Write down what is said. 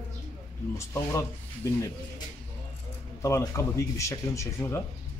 المستورد بالنبل. طبعا الكب بيجي بالشكل اللي أنتم شايفينه ده.